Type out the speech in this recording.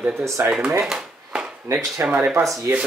देते साइड में। नेक्स्ट है हमारे पास ये।